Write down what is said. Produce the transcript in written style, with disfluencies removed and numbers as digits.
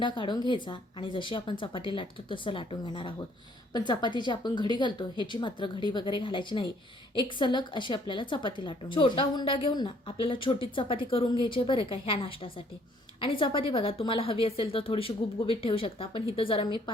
काढून घ्यायचा आणि जशी आपण चपाती लाटतो तसं लाटून घेणार आहोत. पण चपातीची आपण घडी घालतो ह्याची मात्र घडी वगैरे घालायची नाही. एक सलग अशी आपल्याला चपाती लाटून, छोटा हुंडा घेऊन ना आपल्याला छोटी चपाती करून घ्यायची बरं का ह्या नाश्त्यासाठी. आणि चपाती बघा तुम्हाला हवी असेल तर थोडीशी गुबगुबीत ठेवू शकता, पण इथं जरा मी